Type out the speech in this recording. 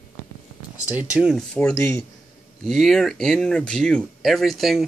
Stay tuned for the year in review. Everything.